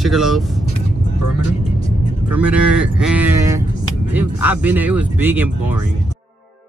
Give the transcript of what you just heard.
Sugarloaf. Perimeter. Perimeter, and I've been there. It was big and boring.